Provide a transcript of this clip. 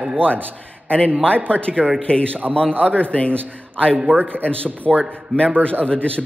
Once. And in my particular case, among other things, I work and support members of the disability.